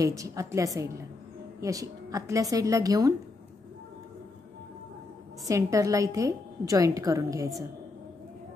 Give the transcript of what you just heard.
घ्यायची आतल्या साईडला, ही अशी आतल्या साईडला घेऊन सेंटरला इथे जॉईंट करून घ्यायचं.